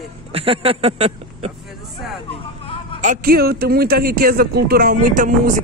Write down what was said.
Alfredo sabe. Aqui tem muita riqueza cultural, muita música.